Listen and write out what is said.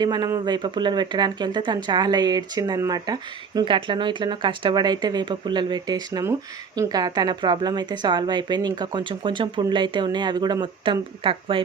మనము వేప పుల్లలు పెట్టడానికి వెళ్తే తను చాలా ఏడ్చిందనమాట. ఇంకా అట్లనో ఇట్లనో కష్టపడి అయితే వేప పుల్లలు పెట్టేసినాము. ఇంకా తన ప్రాబ్లం అయితే సాల్వ్ అయిపోయింది. ఇంకా కొంచెం కొంచెం పుండ్లు అయితే ఉన్నాయి, అవి కూడా మొత్తం తక్కువ.